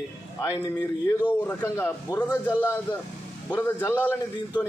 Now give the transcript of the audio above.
ఆయన్ని మీరు ఏదో రకంగా బురద జల్లాలని దీంతో.